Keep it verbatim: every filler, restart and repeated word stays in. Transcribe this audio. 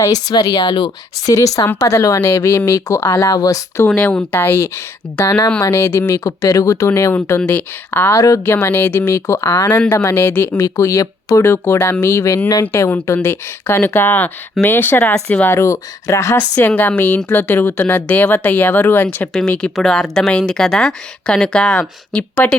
ఐశ్వర్యాలు, సిరి సంపదలు అనేవి మీకు అలా వస్తూనే ఉంటాయి. ధనం అనేది మీకు పెరుగుతూనే ఉంటుంది. ఆరోగ్యం అనేది మీకు, ఆనందం అనేది మీకు ఎప్పుడూ కూడా మీ వెన్నంటే ఉంటుంది. కనుక మేషరాశి వారు రహస్యంగా మీ ఇంట్లో తిరుగుతున్న దేవత ఎవరు అని చెప్పి మీకు ఇప్పుడు అర్థమైంది కదా. కనుక ఇప్పటి